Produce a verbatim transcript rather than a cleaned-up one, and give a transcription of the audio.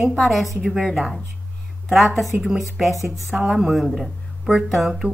Nem parece de verdade. Trata-se de uma espécie de salamandra, portanto,